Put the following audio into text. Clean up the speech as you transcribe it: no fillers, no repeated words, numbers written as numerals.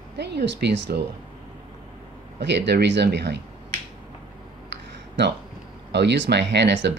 Then you spin slower. Okay, the reason behind. Now, I'll use my hand as a